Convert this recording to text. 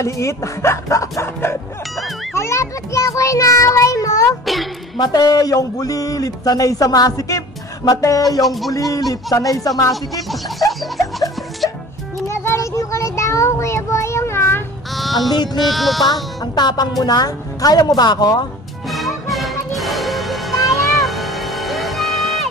Maliit. Hala, ba't di ako inaaway mo? Mateyong bulilit, sanay sa masikip. Mateyong bulilit, sanay sa masikip. Ginagalit mo kalit ako, Kuya Boyong, ha? Ang liit-liit mo pa, ang tapang mo na. Kaya mo ba ako? Halika dito, tayo!